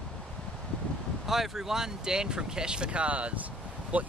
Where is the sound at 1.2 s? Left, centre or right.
Centre.